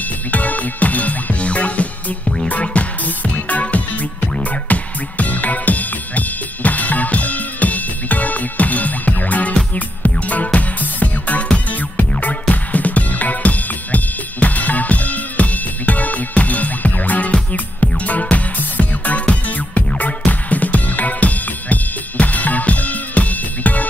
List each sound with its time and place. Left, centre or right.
0.3 s music: left
11.4 s music: left
12.2 s music: left